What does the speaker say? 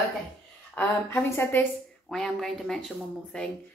Okay, having said this, I am going to mention one more thing.